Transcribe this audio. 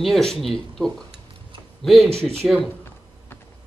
Внешний ток меньше, чем.